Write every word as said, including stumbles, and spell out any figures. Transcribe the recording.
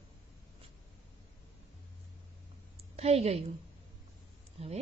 થઈ ગયું. હવે.